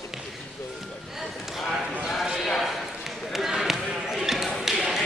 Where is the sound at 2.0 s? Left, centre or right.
Centre.